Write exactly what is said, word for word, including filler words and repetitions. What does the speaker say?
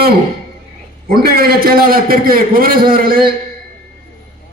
ஒன்றிய கழக செயலாளர் தெற்கு குமரேசன் அவர்களே.